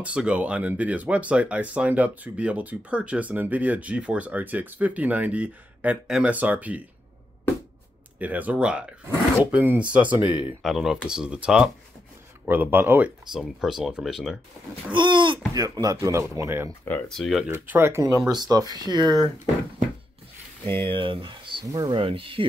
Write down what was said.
Months ago on NVIDIA's website, I signed up to be able to purchase an NVIDIA GeForce RTX 5090 at MSRP. It has arrived. Open sesame. I don't know if this is the top or the bottom. Oh wait, some personal information there. Yep, I'm not doing that with one hand. All right, so you got your tracking number stuff here. And somewhere around here,